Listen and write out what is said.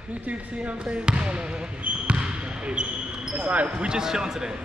YouTube, see what I'm saying? It's all right. We just chilling today.